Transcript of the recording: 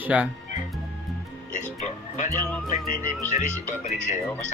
Siya. Yes po. Bali, ang 1599 mo, sir, is ibabalik sa'yo.